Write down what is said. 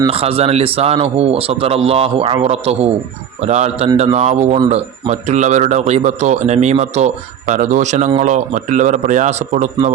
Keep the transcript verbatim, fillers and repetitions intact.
ഖസന ലിസാനഹു സത്തറല്ലാഹു ഔറത്തഹു. ഒരാൾ തന്റെ നാവ് കൊണ്ട് മറ്റുള്ളവരുടെ ഗീബത്തോ നമീമത്തോ പരദൂഷണങ്ങളോ മറ്റുള്ളവരെ പ്രയാസപ്പെടുത്തുന്ന.